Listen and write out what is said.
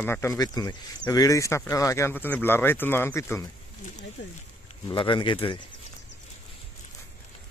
అన్నట్టు అనిపిస్తుంది. వీడియో తీసినప్పుడు నాకే అనిపిస్తుంది బ్లర్ అవుతుందా అనిపిస్తుంది. బ్లర్ ఎందుకు అవుతుంది?